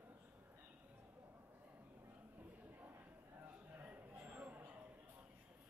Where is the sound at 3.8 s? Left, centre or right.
Right.